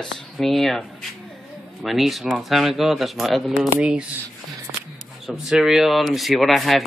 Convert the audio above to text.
Me, my niece a long time ago. That's my other little niece. Some cereal. Let me see what I have.